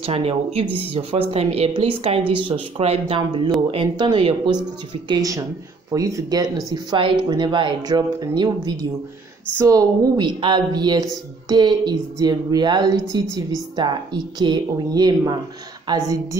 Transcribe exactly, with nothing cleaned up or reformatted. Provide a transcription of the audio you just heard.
Channel. If this is your first time here, please kindly subscribe down below and turn on your post notification for you to get notified whenever I drop a new video. So who we have here today is the reality T V star Ike Onyema, as he